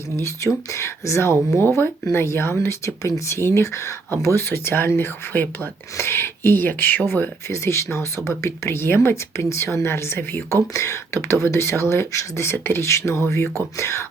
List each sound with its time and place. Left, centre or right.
0.2 s speech: left
4.4 s speech: left